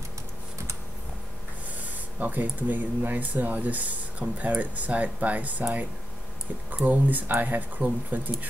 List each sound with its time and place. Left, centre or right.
2.1 s speech: right
6.7 s speech: right